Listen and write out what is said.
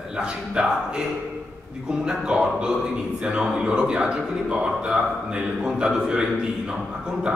La città e di comune accordo iniziano il loro viaggio che li porta nel contado fiorentino, a